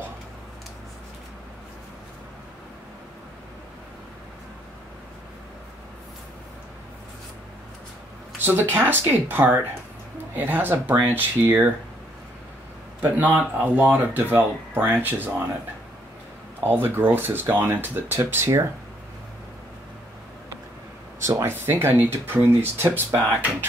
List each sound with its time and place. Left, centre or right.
8.4 s speech: right
13.2 s speech: right
16.6 s speech: right
21.5 s speech: right